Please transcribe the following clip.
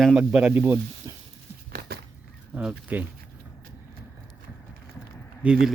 Nang magbaradibod. Okay. Didil.